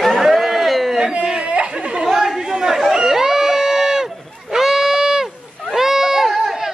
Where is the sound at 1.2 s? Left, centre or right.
Right.